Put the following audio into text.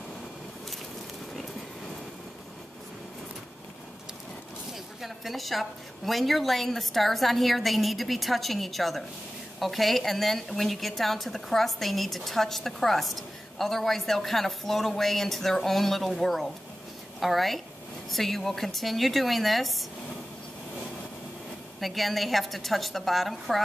Okay, we're going to finish up. When you're laying the stars on here, they need to be touching each other. Okay, and then when you get down to the crust, they need to touch the crust. Otherwise, they'll kind of float away into their own little world. All right, so you will continue doing this. And again, they have to touch the bottom crust.